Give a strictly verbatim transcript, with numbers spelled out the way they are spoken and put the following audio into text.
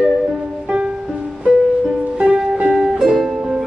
(no speech)